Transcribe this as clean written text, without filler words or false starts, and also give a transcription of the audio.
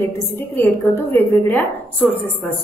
Electricity create करतो वेगवेगळ्या सोर्सेसपासून.